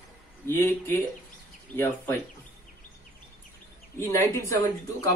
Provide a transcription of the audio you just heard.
AKFI. ఈ 1972.